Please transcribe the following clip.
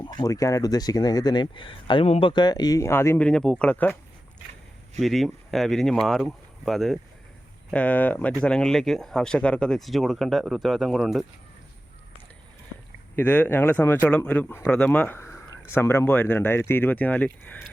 മുറിക്കാനായിട്ട് ഉദ്ദേശിക്കുന്നത്. എങ്കിൽ തന്നെയും അതിന് മുമ്പൊക്കെ ഈ ആദ്യം വിരിഞ്ഞ പൂക്കളൊക്കെ വിരിഞ്ഞ് മാറും. അപ്പോൾ അത് മറ്റ് സ്ഥലങ്ങളിലേക്ക് ആവശ്യക്കാർക്ക് അത് എത്തിച്ചു കൊടുക്കേണ്ട ഒരു ഉത്തരവാദിത്തം കൂടെ. ഇത് ഞങ്ങളെ സംബന്ധിച്ചോളം ഒരു പ്രഥമ സംരംഭമായിരുന്നു. 2024.